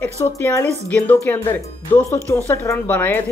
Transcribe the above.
143 गेंदों के अंदर 264 रन बनाए थे।